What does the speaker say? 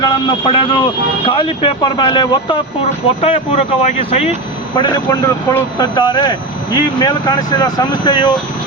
ಗಳನ್ನು ಪಡೆದು ಖಾಲಿ ಪೇಪರ್ ಮೇಲೆ ಒತ್ತಾಯಪೂರ್ವಕವಾಗಿ ಸಹಿ ಪಡೆದುಕೊಂಡುಕೊಳ್ಳುತ್ತಿದ್ದಾರೆ. ಈ ಮೇಲ್ಕಾಣಿಸಿದ ಸಂಸ್ಥೆಯು.